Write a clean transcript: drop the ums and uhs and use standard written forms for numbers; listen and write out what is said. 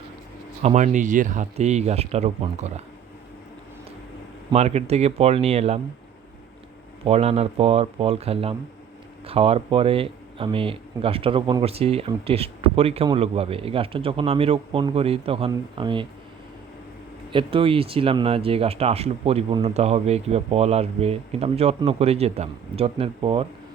আমার নিজের হাতেই গাছটা রোপণ করা। মার্কেট থেকে ফল নিয়ে এলাম। ফল আনার পর ফল খেলাম। খাওয়ার পরে আমি গাছটা রোপণ করছি। আমি টেস্ট পরীক্ষামূলকভাবে এই গাছটা যখন আমি রোপণ করি তখন আমি এত ছিলাম না যে গাছটা আসলে পরিপূর্ণতা হবে কিংবা ফল আসবে, কিন্তু আমি যত্ন করে যেতাম। যত্নের পর।